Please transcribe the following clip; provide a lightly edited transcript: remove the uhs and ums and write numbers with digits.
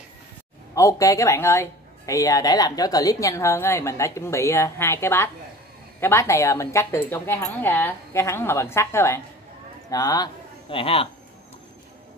Ok các bạn ơi, thì để làm cho clip nhanh hơn thì mình đã chuẩn bị hai cái bát. Cái bát này mình cắt từ trong cái hắn ra, cái hắn mà bằng sắt các bạn. Đó, các bạn thấy không?